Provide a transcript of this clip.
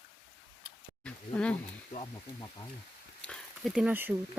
Peb twb noj su.